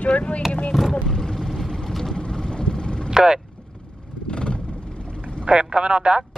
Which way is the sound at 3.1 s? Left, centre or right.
Centre.